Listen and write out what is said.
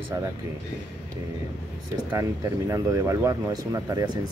Que se están terminando de evaluar. No es una tarea sencilla.